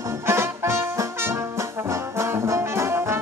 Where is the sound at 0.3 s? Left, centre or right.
Right.